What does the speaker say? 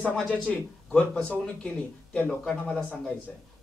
समाजाची घोर फसवणूक केली, त्या लोकांना मला सांगायचं आहे.